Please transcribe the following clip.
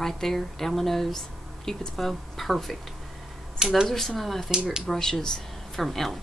Right there, down the nose, Cupid's bow, perfect. So those are some of my favorite brushes from e.l.f.